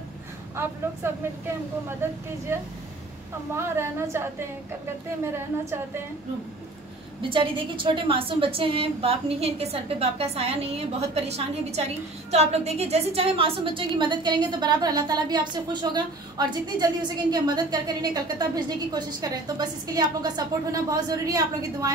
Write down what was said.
आप लोग सब मिलके हमको मदद कीजिए। हम वहाँ रहना चाहते हैं, कलकत्ते में रहना चाहते हैं। बेचारी देखिए, छोटे मासूम बच्चे हैं, बाप नहीं है इनके सर पे, बाप का साया नहीं है, बहुत परेशान है बेचारी। तो आप लोग देखिए, जैसे चाहे मासूम बच्चों की मदद करेंगे तो बराबर अल्लाह ताला भी आपसे खुश होगा। और जितनी जल्दी हो सके इनकी मदद कर कर इन्हें कलकत्ता भेजने की कोशिश कर रहे हैं। तो बस इसके लिए आप लोगों का सपोर्ट होना बहुत ज़रूरी है। आप लोगों की दुआएं।